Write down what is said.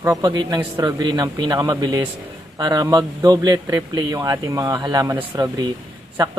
Propagate ng strawberry ng pinakamabilis para magdoble, triple yung ating mga halaman na strawberry. Sakto.